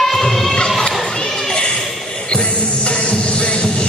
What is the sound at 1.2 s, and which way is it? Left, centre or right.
Children playing, centre.